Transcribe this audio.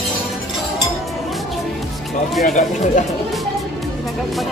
Kinagat.